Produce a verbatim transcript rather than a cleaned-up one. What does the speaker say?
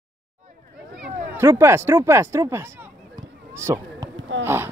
Through pass, through pass, through pass. So. Ah.